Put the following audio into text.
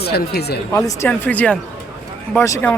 Holstein Friesian. বয়সে কেমন?